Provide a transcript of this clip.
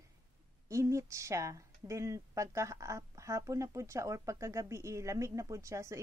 init siya. Then pagka hapon na pud siya or pagkagabi, lamig na pud siya. So.